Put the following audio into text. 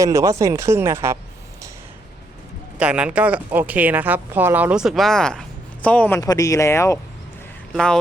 หรือว่าเซนครึ่งนะครับ จากนั้นก็โอเคนะครับ พอเรารู้สึกว่าโซ่มันพอดีแล้ว เรา